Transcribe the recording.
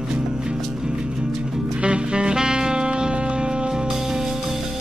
(no speech)